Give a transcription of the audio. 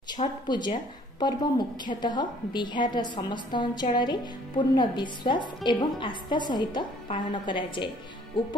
ଛଟ୍ ପୂଜା ପର୍ବ ମୁଖ୍ୟତଃ ବିହାରର ସମସ୍ତ ଅଞ୍ଚଳରେ ପୂର୍ଣ୍ଣ ବିଶ୍ୱାସ ଏବଂ ଆସ୍ଥା ସହିତ ପାଳନ କରାଯାଏ।